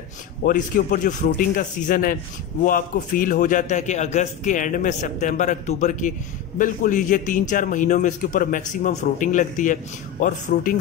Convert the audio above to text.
और इसके ऊपर जो फ्रूटिंग का सीज़न है वो आपको फील हो जाता है कि अगस्त के एंड में, सितंबर अक्टूबर के बिल्कुल ये 3-4 महीनों में इसके ऊपर मैक्सिमम फ्रूटिंग लगती है। और फ्रूटिंग।